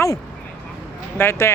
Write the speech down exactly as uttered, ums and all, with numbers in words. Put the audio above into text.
า ได้แต้ม